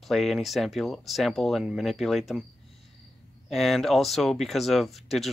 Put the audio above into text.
play any sample and manipulate them. And also because of